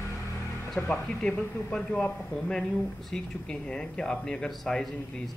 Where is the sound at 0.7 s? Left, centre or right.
Centre.